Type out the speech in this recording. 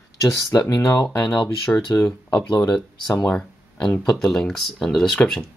Just let me know and I'll be sure to upload it somewhere and put the links in the description.